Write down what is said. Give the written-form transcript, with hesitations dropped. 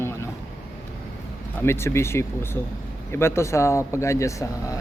Ano, Mitsubishi Fuso. Iba to sa pag-adjust sa